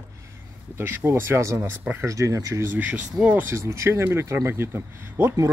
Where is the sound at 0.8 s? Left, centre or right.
Right.